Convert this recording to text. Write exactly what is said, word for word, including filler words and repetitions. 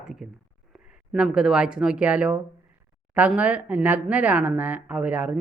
പ്രാർത്ഥിക്കുന്നു. നമുക്കത് വായിച്ചു നോക്കിയാലോ? തങ്ങൾ നഗ്നരാണെന്ന് അവരറിഞ്ഞ.